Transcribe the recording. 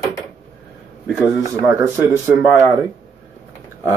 Because it's, like I said, it's symbiotic.